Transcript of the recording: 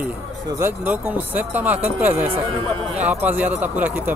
Seu Zé de novo, como sempre, tá marcando presença aqui. E a rapaziada tá por aqui também.